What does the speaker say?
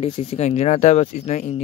CC का engine आता है, बस इतना इंजन।